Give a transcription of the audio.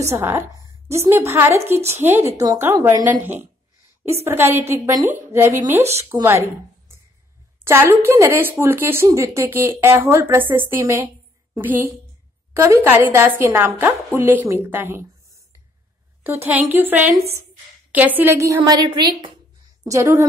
संहार, जिसमें भारत की 6 ऋतुओं का वर्णन है। इस प्रकार ये ट्रिक बनी रविमेश कुमारी। चालुक्य नरेश पुलकेशिन द्वितीय के ऐहोल प्रशस्ति में भी कवि कालिदास के नाम का उल्लेख मिलता है। तो thank you friends, कैसी लगी हमारी ट्रिक? जरूर।